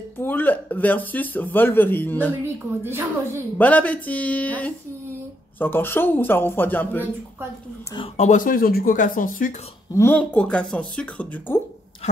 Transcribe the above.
Deadpool versus Wolverine. Non, mais lui, il commence déjà à manger. Bon appétit. Merci. C'est encore chaud ou ça refroidit un peu? On a du coca, du coup. En boisson, ils ont du coca sans sucre. Mon coca sans sucre, du coup.